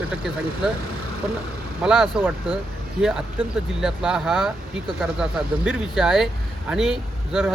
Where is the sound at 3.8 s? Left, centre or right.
Centre.